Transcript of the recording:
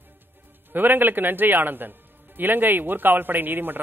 விவரங்களுக்கு நன்றி ஆனந்தன். இலங்கை ஊர்காவல்படை நீதிமன்றம்.